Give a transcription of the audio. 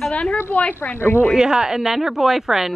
And then her boyfriend right there. Yeah, and then her boyfriend.